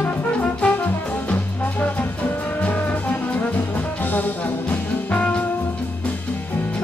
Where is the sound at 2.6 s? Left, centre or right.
Left.